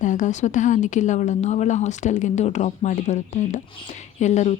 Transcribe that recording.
ಸ್ವತಃ ನಿಖಿಲ್ ಅವಳನ್ನು ಅವಳ ಹಾಸ್ಟೆಲ್ಗೆಂದು ಡ್ರಾಪ್ ಮಾಡಿ ಬರುತ್ತಾ ಇದ್ದ. ಎಲ್ಲರೂ.